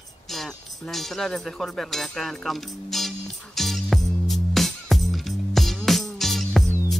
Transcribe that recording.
La ensalada de frijol verde acá en el campo.